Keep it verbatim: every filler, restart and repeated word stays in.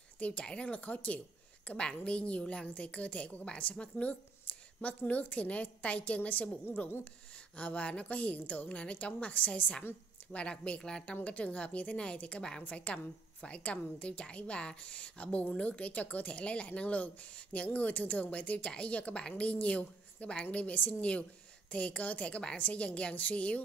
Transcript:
Tiêu chảy rất là khó chịu. Các bạn đi nhiều lần thì cơ thể của các bạn sẽ mất nước. Mất nước thì nó tay chân nó sẽ bủn rủn và nó có hiện tượng là nó chóng mặt, say sẩm. Và đặc biệt là trong cái trường hợp như thế này thì các bạn phải cầm phải cầm tiêu chảy và bù nước để cho cơ thể lấy lại năng lượng. Những người thường thường bị tiêu chảy do các bạn đi nhiều, các bạn đi vệ sinh nhiều thì cơ thể các bạn sẽ dần dần suy yếu.